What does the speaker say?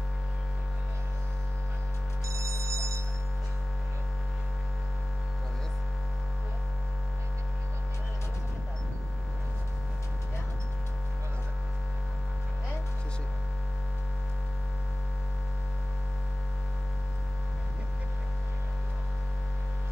Otra vez. Vale, vamos a apretar. ¿Ya? ¿Eh? Sí, sí.